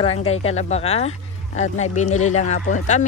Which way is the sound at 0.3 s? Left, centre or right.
Centre.